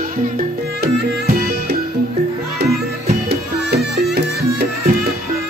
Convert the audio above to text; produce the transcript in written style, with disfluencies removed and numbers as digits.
(no speech)